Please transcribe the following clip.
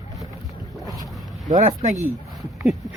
ধরাস নাকি?